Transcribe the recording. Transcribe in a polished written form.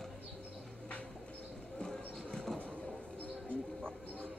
Ou.